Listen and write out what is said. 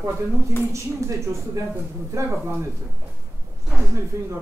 Poate în ultimii 50-100 de ani pentru întreaga planetă. Și ne referim doar.